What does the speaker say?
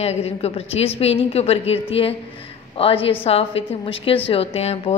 अगर इनके ऊपर चीज़ भी इन्हीं के ऊपर गिरती है। और ये साफ़ इतनी मुश्किल से होते हैं, बहुत।